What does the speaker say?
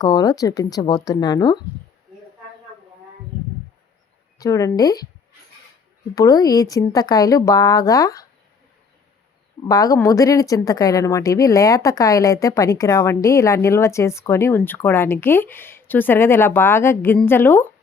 చూపించబోతున్నాను. చూడండి, ఇప్పుడు ఈ చింతకాయలు బాగా బాగా ముదిరిన చింతకాయలు అనమాట. ఇవి లేత కాయలు అయితే పనికిరావండి ఇలా నిల్వ చేసుకొని ఉంచుకోవడానికి. చూసారు కదా, ఇలా బాగా గింజలు.